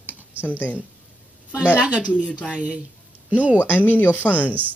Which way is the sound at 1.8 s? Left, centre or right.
Right.